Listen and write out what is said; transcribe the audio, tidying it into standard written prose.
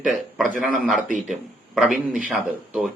പ്രചരണം നടത്തിയിട്ടും പ്രവീൺ നിഷാദ് തോറ്റു.